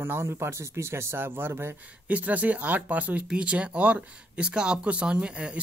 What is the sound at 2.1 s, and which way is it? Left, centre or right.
Speech, centre.